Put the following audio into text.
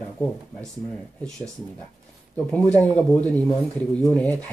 라고 말씀을 해주셨습니다. 또 본부장님과 모든 임원 그리고 위원회에.